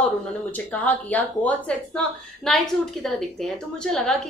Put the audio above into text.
और उन्होंने मुझे कहा कि यार कोऑर्ड सेट्स ना नाइट सूट की तरह दिखते हैं, तो मुझे लगा कि